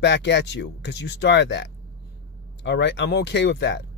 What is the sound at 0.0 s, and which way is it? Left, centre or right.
Speech, left.